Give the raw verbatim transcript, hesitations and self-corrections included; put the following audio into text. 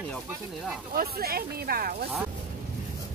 不是你啦。我是 Amy 吧，我是。